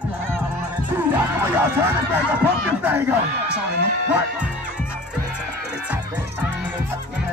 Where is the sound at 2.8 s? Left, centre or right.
Centre.